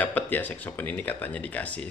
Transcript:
Dapat ya saxophone ini katanya dikasih.